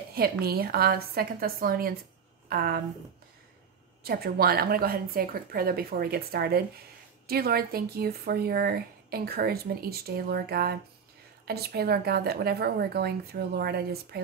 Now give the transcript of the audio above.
Hit me. 2 Thessalonians chapter 1. I'm going to go ahead and say a quick prayer though before we get started. Dear Lord, thank you for your encouragement each day, Lord God. I just pray, Lord God, that whatever we're going through, Lord, I just pray,